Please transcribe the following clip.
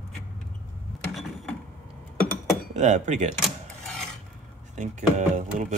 Yeah, pretty good. I think a little bit